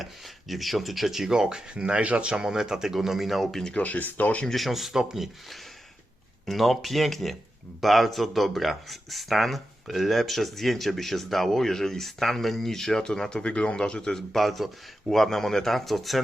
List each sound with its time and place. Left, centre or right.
0.0 s speech: centre; by 2.3 s right
2.3 s speech: centre
3.8 s speech: left
4.5 s speech: centre
14.3 s speech: centre